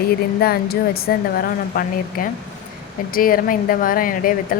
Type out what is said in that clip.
இந்த அஞ்சும் வச்சு தான் இந்த வாரம் நான் பண்ணியிருக்கேன். வெற்றிகரமாக இந்த வாரம் என்னுடைய வெத்தலை.